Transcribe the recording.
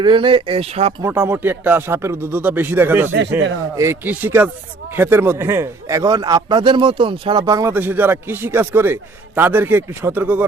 সাপ মোটামুটি একটা সাপের উদ্যোগতা বেশি দেখা যাচ্ছে এই কৃষিকাজ ক্ষেতের মধ্যে। এখন আপনাদের মতন সারা বাংলাদেশে যারা কৃষিকাজ করে তাদেরকে একটু সতর্ক।